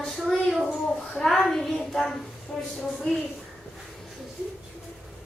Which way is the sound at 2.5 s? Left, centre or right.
Centre.